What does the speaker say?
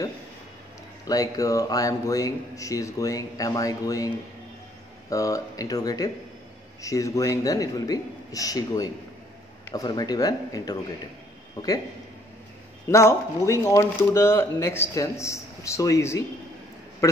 Like I am going, she is going, am I going, interrogative. She is going, then it will be is she going, affirmative and interrogative. Okay. Now moving on to the next tense. It's so easy.